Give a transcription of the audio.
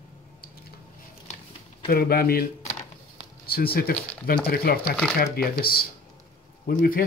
Verapamil sensitive ventricular tachycardia. This when we face.